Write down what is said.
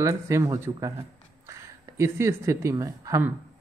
Colour same हो चुका है। इसी स्थिति में हम